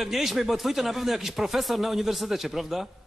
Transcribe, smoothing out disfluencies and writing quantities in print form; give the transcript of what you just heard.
Nie śmiej, bo twój to na pewno jakiś profesor na uniwersytecie, prawda?